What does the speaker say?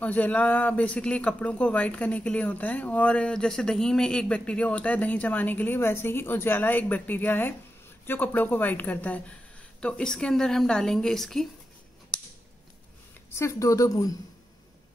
उजेला basically कपड़ों को white करने के लिए होता है, और जैसे दही में एक बैक्टीरिया होता है दही जमाने के लिए, वैसे ही उजाला एक बैक्टीरिया है जो कपड़ों को वाइट करता है। तो इसके अंदर हम डालेंगे इसकी सिर्फ 2-2 बूंद।